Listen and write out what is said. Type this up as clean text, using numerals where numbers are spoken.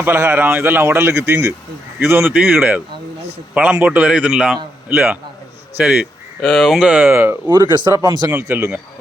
பலகாரம் இதெல்லாம் உடலுக்கு தீங்கு. இது வந்து தீங்கு கிடையாது. பழம் போட்டு விரைவு தின்னலாம் இல்லையா? சரி, உங்கள் ஊருக்கு சிறப்பம்சங்கள் சொல்லுங்க.